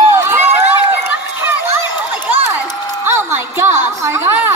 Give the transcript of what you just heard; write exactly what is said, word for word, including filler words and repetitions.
Karen I, give it up for Karen I! Oh my god! Oh my gosh! Oh my god!